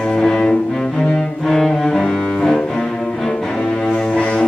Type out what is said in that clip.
(no speech)